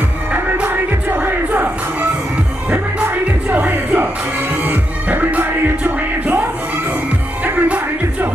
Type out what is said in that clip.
Everybody get your hands up. Everybody get your hands up. Everybody get your hands up. Everybody get your